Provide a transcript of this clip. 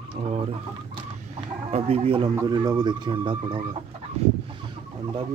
और अभी भी अल्हम्दुलिल्लाह वो देखिए अंडा पड़ा हुआ है, अंडा भी।